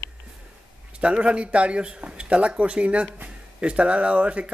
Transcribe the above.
Están los sanitarios, está la cocina, está la lavadora.